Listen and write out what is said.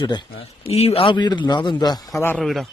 ഈ ആ വീടില്ല, അതെന്താ? അതാരുടെ വീടാ?